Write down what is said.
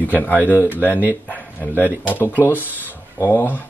You can either land it and let it auto close, or